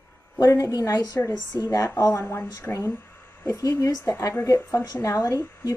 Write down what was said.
Wouldn't it be nicer to see that all on one screen? If you use the aggregate functionality, you